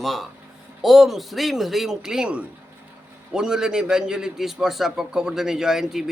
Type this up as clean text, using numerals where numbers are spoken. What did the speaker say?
ওম শ্রীম হ্রিম ক্লীম উন্মিলনী ব্যঞ্জলি ত্রিস্পর্শা পক্ষবর্ধনী জয়ন্তী।